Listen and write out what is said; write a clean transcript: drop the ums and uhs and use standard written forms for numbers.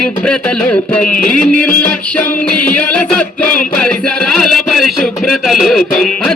శుభ్రత లోపం. నీ నిర్లక్ష్యం, నీ అలసత్వం, పరిసరాల పరిశుభ్రత లోపం.